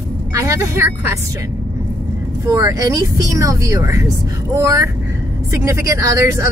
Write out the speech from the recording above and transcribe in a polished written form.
I have a hair question for any female viewers or significant others of